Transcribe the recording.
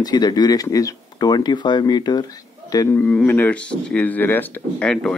See, the duration is 25 meters, 10 minutes is rest and